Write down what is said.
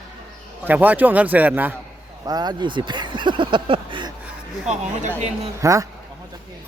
เฉพาะช่วงคอนเสิร์ตนะป้า20 พ่อของเขาจะเพลง ฮะ ของเขาจะเพลง